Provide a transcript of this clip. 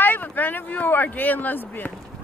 If any of you are gay and lesbian.